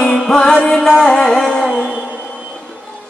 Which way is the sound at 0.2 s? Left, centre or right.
Centre.